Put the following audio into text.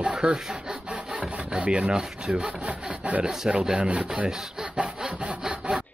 Kerf. That'll be enough to let it settle down into place.